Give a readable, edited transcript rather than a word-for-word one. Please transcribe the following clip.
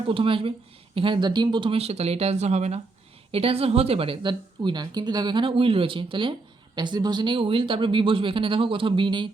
প্রথমে আসবে। এখানে the team প্রথমে এসছে, তাহলে এটা অ্যান্সার হবে না। এটা অ্যান্সার হতে পারে the winner, কিন্তু দেখো এখানে উইল রয়েছে, তাহলে প্যাসিভ ভয়েসে নেই উইল, তারপরে বি বসবে। এখানে দেখো কোথাও বি নেই।